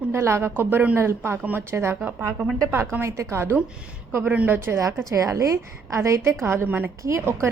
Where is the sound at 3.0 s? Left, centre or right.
Right.